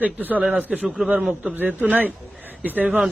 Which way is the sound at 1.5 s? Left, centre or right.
Right.